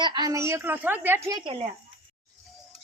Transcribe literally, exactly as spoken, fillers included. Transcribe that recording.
આમાં એકલો થોડોક બેઠીએ કે લે.